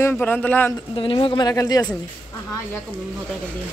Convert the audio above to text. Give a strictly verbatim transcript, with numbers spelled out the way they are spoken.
Por donde la, donde venimos a comer aquel día, Cindy. Ajá, ya comimos otro aquel día.